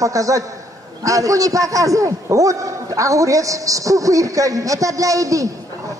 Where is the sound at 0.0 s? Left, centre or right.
Right.